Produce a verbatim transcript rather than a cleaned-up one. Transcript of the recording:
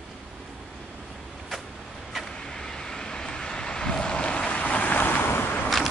(no speech)